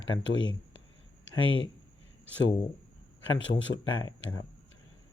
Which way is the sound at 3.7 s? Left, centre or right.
Left.